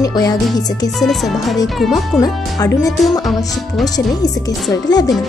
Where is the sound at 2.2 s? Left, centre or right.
Centre.